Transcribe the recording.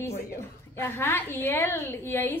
Ajá, y él, y ahí.